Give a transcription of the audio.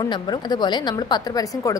നമ്പറും അതുപോലെ നമ്മൾ പത്രപരസ്യം.